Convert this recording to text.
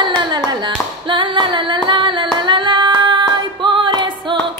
La la la la la la la la la la la la la, y por eso.